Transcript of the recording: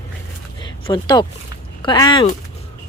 ฝนตกก็อ้าง